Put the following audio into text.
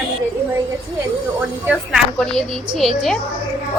আমি রেডি হয়ে গেছি। এদিকে অনিকেও স্নান করিয়ে দিয়েছি, এই যে।